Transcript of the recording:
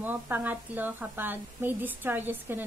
Pangatlo, kapag may discharges ka na.